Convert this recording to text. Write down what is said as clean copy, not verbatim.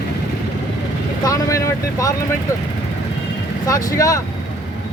స్థానమైనటువంటి parliament సాక్షిగా.